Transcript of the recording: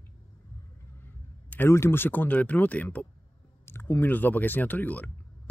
È l'ultimo secondo del primo tempo, un minuto dopo che ha segnato rigore.